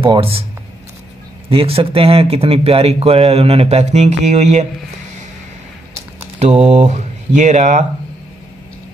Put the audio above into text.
Pods देख सकते हैं कितनी प्यारी उन्होंने पैकेजिंग की हुई है। तो ये रहा।